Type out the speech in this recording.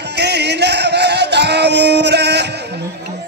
कीन बताऊं रे।